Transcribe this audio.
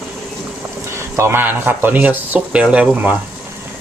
ต่อมานะครับ ตอนนี้ก็สุกแล้วแล้วผมว่า